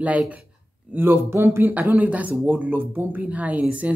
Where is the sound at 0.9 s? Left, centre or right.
Right.